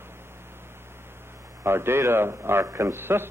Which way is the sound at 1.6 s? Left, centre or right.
Right.